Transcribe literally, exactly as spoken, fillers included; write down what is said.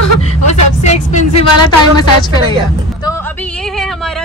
वो सबसे एक्सपेंसिव वाला थाई मसाज करेगा। तो अभी ये है हमारा।